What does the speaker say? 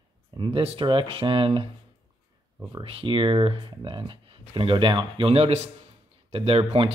In this direction, over here, and then it's gonna go down. You'll notice that they're pointing.